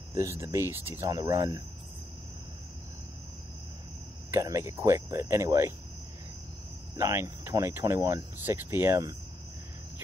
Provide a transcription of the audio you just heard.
This is the beast. He's on the run. Gotta make it quick, but anyway, 9/20/21, 6 p.m.